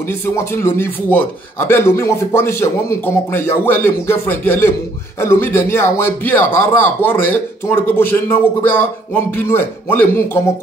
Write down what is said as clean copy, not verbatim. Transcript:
Ní sí wọ́n ti ń lò ní evil world. Àbẹ́ ẹlòmíì, wọ́n fi punish ẹ̀, wọ́n mú nǹkan ọmọkùnrin, ìyàwó ẹ̀ lè mú, girlfriend ẹ̀ lè mú. Ẹlòmíì dẹ̀ ní àwọn ẹbí àbára àbọ̀ rẹ̀ tí wọ́n rí pé bó ṣe ń náwó, pé wọ́n ń bínú ẹ̀, wọ́n lè mú nǹkan ọmọkùnrin.